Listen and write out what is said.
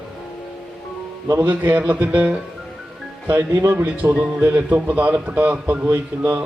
നമുക്ക് കേരളത്തിന്റെ തനിമ വിളിച്ചോതുന്നതിൽ ഏറ്റവും പ്രധാനപ്പെട്ട പങ്കുവഹിക്കുന്ന.